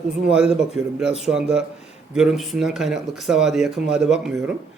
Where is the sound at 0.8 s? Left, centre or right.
Centre.